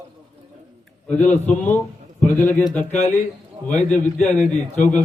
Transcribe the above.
ప్రజల సొమ్ము ప్రజలకే దక్కాలి. వైద్య విద్య అనేది చౌక.